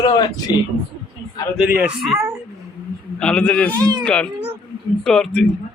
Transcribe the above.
আছি, আরো দেরি আসছি, আরো দেরি আসছি। কর কর তুই।